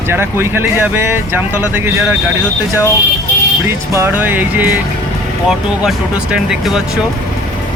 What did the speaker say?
যারা কৈখালি যাবে, জামতলা থেকে যারা গাড়ি ধরতে চাও, ব্রিজ পার হয়ে এই যে অটো বা টোটো স্ট্যান্ড দেখতে পাচ্ছ।